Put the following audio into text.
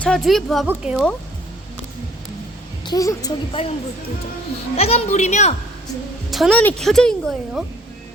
자, 저기 봐볼게요. 계속 저기 빨간불 뜨죠. 빨간불이면 전원이 켜져 있는 거예요.